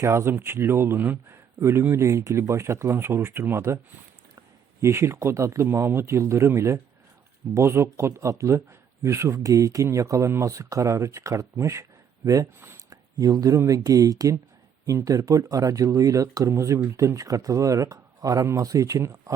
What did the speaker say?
Kazım Çillioğlu'nun ölümüyle ilgili başlatılan soruşturmada Yeşil Kod adlı Mahmut Yıldırım ile Bozok Kod adlı Yusuf Geyik'in yakalanması kararı çıkartmış ve Yıldırım ve Geyik'in Interpol aracılığıyla kırmızı bülten çıkartılarak aranması için.